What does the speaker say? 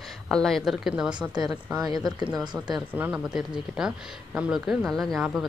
அல்லாஹ் எதற்கு இந்த வசனத்தை இறக்குனா, எதற்கு இந்த வசனத்தை இறக்குனா நம்ம தெரிஞ்சுக்கிட்டால் நம்மளுக்கு நல்ல ஞாபகம்.